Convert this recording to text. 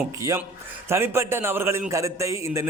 முக்கியம். தனிப்பட்ட நபர்களின் கருத்தை இந்த